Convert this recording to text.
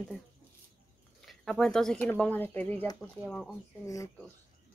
Ah, pues entonces aquí nos vamos a despedir ya porque llevan 11 minutos.